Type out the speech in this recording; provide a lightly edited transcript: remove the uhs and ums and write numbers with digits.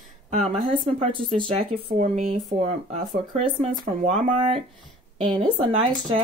My husband purchased this jacket for me for Christmas from Walmart, and it's a nice jacket.